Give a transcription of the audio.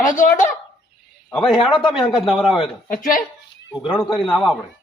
હવે તો અડો. હવે હેડો તમે અંકજ નવરા હોય તો. અચ્છા. ઉઘરાણું કરીને આવો આપણે.